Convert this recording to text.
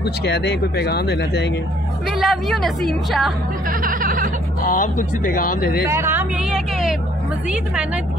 कुछ कह दें, कोई पैगाम देना चाहेंगे? We love you Naseem Shah. आप कुछ पैगाम दे दें। पैगाम यही है कि मज़ीद मेहनत।